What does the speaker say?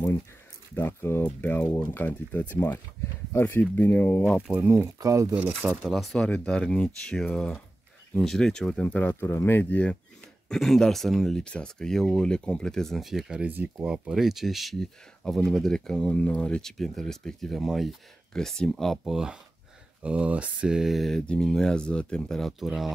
Dacă beau în cantități mari. Ar fi bine o apă nu caldă, lăsată la soare, dar nici rece, o temperatură medie, dar să nu le lipsească. Eu le completez în fiecare zi cu apă rece și, având în vedere că în recipientele respective mai găsim apă, se diminuează temperatura.